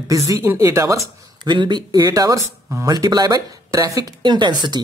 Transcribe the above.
Busy in 8 hours will be 8 hours multiply by traffic intensity.